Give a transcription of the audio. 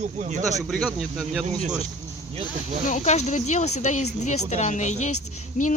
В нашу бригаду нет ни одного сварщика. Но у каждого дела всегда есть две стороны. Есть минус.